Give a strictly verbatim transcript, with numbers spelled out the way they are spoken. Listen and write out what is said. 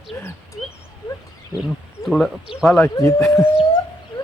เห็นธุระภารกิจ